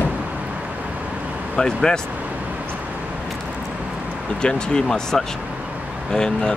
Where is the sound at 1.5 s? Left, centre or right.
Centre.